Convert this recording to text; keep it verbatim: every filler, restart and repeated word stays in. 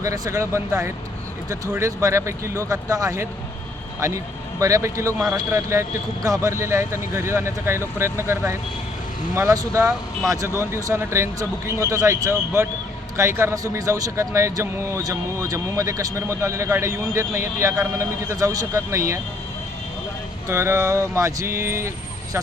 वगैरे सगळं बंद आहेत. इथे थोडेच बऱ्यापैकी लोक आत्ता आहेत आणि बऱ्यापैकी लोक महाराष्ट्रातले आहेत, ते खूप घाबरलेले आहेत आणि घरी जाण्याचा काही लोक प्रयत्न करत आहेत. मलासुद्धा माझं दोन दिवसानं ट्रेनचं बुकिंग होतं जायचं, बट काही कारणास्तव मी जाऊ शकत नाही. जम्मू जम्मू जम्मूमध्ये काश्मीरमधून आलेल्या गाड्या येऊन देत नाही आहेत, या कारणानं मी तिथं जाऊ शकत नाही आहे. तर अ, माझी.